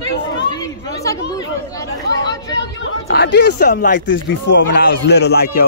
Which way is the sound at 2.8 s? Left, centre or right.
Left.